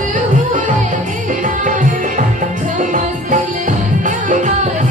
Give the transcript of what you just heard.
हो रहना, क्षमाशील।